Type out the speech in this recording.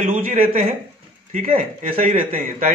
Loose ही रहते हैं, ठीक है, ऐसा ही रहते हैं, टाइट।